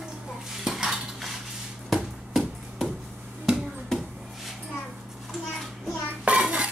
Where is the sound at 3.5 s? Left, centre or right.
Centre.